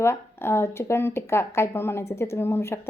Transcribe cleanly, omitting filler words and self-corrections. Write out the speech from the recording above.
किंवा चिकन टिक्का काय पण म्हणायचं ते तुम्ही म्हणू शकता.